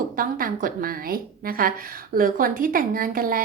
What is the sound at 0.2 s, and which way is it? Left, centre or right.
A woman's voice, right.